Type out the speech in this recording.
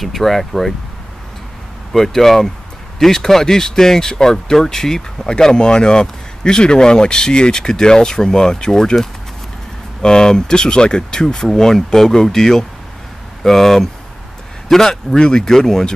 Subtract, right? But these things are dirt cheap. I got them on, usually they're on like CH Cadells from Georgia. This was like a 2-for-1 BOGO deal. They're not really good ones.